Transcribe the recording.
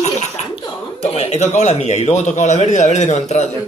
Tanto, hombre. Toma, he tocado la mía y luego he tocado la verde y la verde no ha entrado.